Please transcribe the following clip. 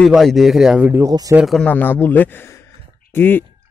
भाई देख रहा है वीडियो को शेयर करना ना भूले कि।